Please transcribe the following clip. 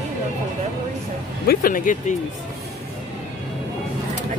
For whatever reason. We finna get these. I